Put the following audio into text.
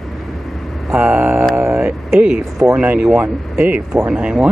A491, A491.